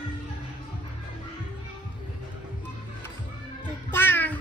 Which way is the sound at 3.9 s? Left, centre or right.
Centre.